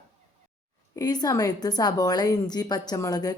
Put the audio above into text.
ഈ സമയത്ത് സബോള, ഇഞ്ചി, പച്ചമുളക്,